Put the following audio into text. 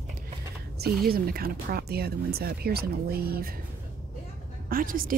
So you use them to kind of prop the other ones up. Here's an Aleve. I just did.